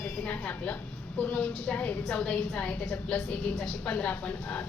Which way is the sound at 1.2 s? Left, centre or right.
Centre.